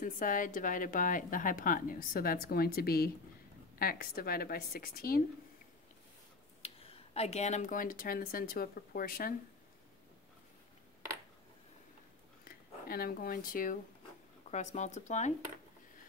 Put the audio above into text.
Side divided by the hypotenuse. So that's going to be x divided by 16. Again, I'm going to turn this into a proportion. And I'm going to cross multiply.